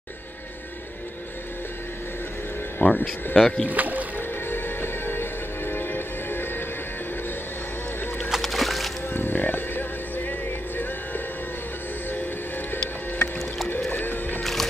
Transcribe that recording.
Orange ducky. Yeah.